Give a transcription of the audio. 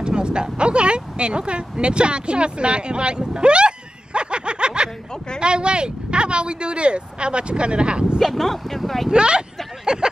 More stuff. Okay. And okay. Next time, can you not invite me? Okay. Hey, wait. How about we do this? How about you come to the house? Yeah, don't invite me.